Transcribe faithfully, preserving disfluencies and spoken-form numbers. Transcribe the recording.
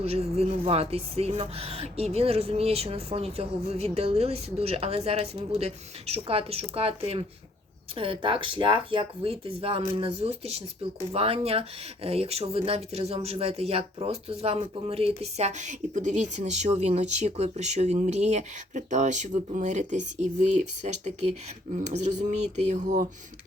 Дуже винуватий сильно. І він розуміє, що на фоні цього ви віддалилися дуже, але зараз він буде шукати, шукати. е, Так, шлях, як вийти з вами на зустріч, на спілкування, е, якщо ви навіть разом живете, як просто з вами помиритися. І подивіться, на що він очікує, про що він мріє, про те, що ви помиритесь і ви все ж таки м, зрозумієте його.